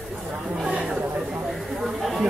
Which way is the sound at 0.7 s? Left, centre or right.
Right.